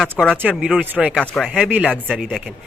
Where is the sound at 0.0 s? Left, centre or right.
Centre.